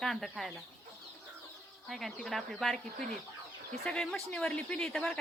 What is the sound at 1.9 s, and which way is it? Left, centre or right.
Speech, centre.